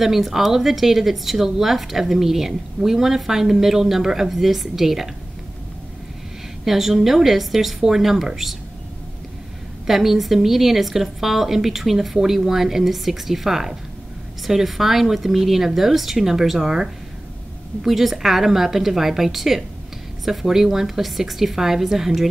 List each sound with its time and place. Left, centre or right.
0.0 s a woman's voice: centre
6.6 s a woman's voice: centre
9.8 s a woman's voice: centre